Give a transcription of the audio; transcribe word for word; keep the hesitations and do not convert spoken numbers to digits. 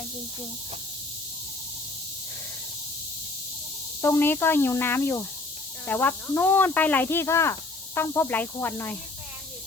จริง ตรงนี้ก็หิวน้ำอยู่ แต่ว่าโน่นไปหลายที่ก็ต้องพบหลายขวดหน่อย